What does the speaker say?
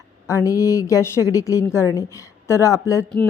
आणि गॅस शेगडी क्लीन करणे. तर आपल्या.